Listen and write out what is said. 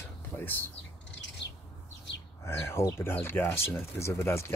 Place. I hope it has gas in it, because if it has